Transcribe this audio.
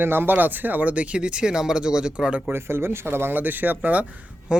Number আছে, আবারও দেখিয়ে দিচ্ছি, এই নাম্বারে যোগাযোগ করে অর্ডার করে ফেলবেন। সারা বাংলাদেশে আপনারা হোম।